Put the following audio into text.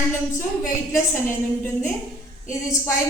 Handlooms weightless అనేది ఉంటుంది. ఇది స్క్వైర్.